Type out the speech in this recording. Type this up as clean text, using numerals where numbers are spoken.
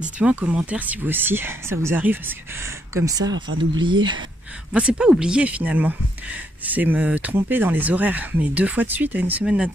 Dites-moi en commentaire si vous aussi ça vous arrive, parce que comme ça, enfin d'oublier, enfin c'est pas oublier finalement, c'est me tromper dans les horaires, mais deux fois de suite à une semaine.